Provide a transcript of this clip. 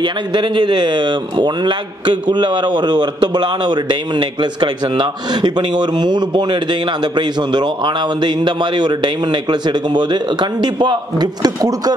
எனக்கு தெரிஞ்சு இது 1 லேக்குக்குள்ள வர ஒரு ஒர்த்தபிளான ஒரு diamond necklace collection தான். இப்போ நீங்கள் ஒரு 3 பவுன் எடுத்தீங்கன்னா அந்த ப்ரைஸ் வந்துடும். ஆனால் வந்து இந்த மாதிரி ஒரு டைமண்ட் நெக்லஸ் எடுக்கும்போது கண்டிப்பாக கிஃப்ட் கொடுக்குற.